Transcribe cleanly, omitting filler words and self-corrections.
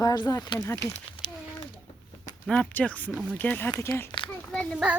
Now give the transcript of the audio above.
Var zaten, hadi. Ne yapacaksın onu? Gel hadi gel. Ben.